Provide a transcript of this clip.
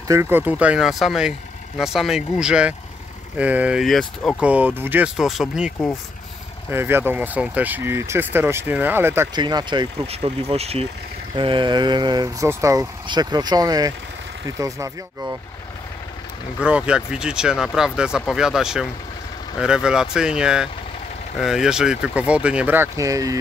Tylko tutaj na samej górze jest około 20 osobników. Wiadomo, są też i czyste rośliny, ale tak czy inaczej próg szkodliwości został przekroczony i to z nawiązką. Groch, jak widzicie, naprawdę zapowiada się rewelacyjnie, jeżeli tylko wody nie braknie i